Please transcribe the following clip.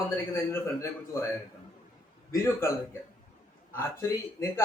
വന്നിരിക്കുന്ന എന്റെ ഒരു ഫ്രണ്ടിനെ കുറിച്ച് പറയാനായിട്ടാണ്, ബിനു കളരിക്കൽ. ആക്ച്വലി നിങ്ങൾക്ക്.